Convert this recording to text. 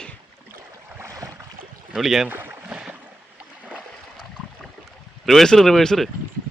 വിളിക്കാൻ. Reverse reverse.